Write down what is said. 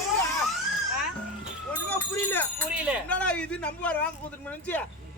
ஒண்ணுமே புரியல. புரியல. என்னடா இது, நம்ம வாங்க கொடுத்துட்டு நினைச்சு.